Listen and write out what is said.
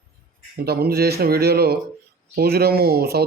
ఇంతకుముందు చేసిన వీడియోలో పూజ రూము సౌత్.